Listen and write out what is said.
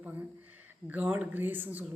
God கிரேஸ்ன்னு சொல்லுவாங்க.